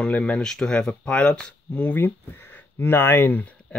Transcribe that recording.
Only managed to have a pilot movie. 9.